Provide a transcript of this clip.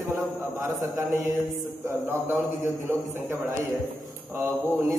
मतलब भारत सरकार ने ये लॉकडाउन की जो दिनों की संख्या बढ़ाई है वो 19।